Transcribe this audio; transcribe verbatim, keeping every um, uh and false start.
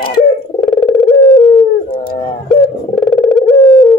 (no speech)